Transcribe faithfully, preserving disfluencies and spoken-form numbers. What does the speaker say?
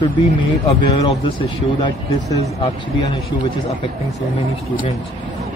Should be made aware of this issue, that this is actually an issue which is affecting so many students.